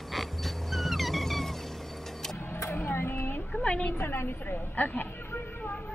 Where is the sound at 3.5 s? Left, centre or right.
Centre.